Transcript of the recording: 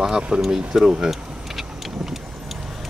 वहाँ पर मीत्रो है।